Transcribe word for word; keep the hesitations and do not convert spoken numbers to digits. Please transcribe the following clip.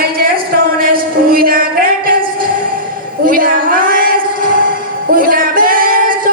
Wisest, honest, we the greatest, we the highest, we the best.